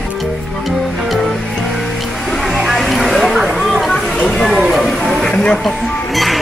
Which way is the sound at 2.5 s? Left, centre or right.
Centre.